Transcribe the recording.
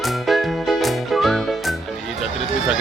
आणि ही जत्रेतली सगळ्यात.